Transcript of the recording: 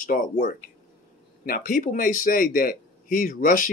Start working. Now, people may say that he's rushing.